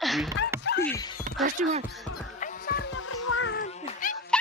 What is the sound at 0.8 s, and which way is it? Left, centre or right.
Music, centre.